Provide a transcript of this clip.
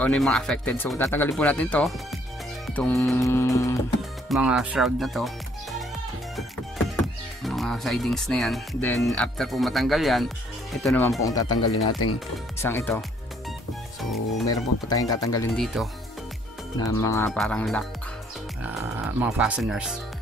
Ano yung mga affected. So tatanggalin po natin to, itong mga shroud na to, mga sidings na yan. Then after po matanggal yan, ito naman po ang tatanggalin natin isang ito. So meron po tayong tatanggalin dito na mga parang lock, mga fasteners.